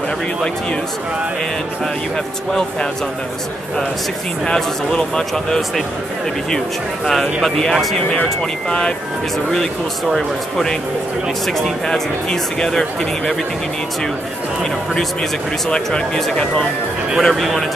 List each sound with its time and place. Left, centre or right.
4.5 s speech: centre
7.4 s speech: centre
8.1 s speech: centre
10.1 s speech: centre
17.2 s speech: centre